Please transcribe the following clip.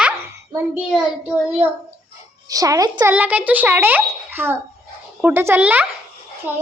मंदिर. शाळेत चालला काय तू शाळेत? हो. कुठे चालला?